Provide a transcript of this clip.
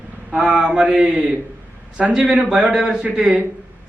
మరి సంజీవిని బయోడైవర్సిటీ.